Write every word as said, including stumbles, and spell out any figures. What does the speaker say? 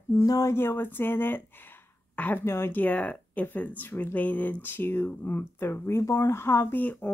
No idea what's in it. I have no idea if it's related to the Reborn hobby or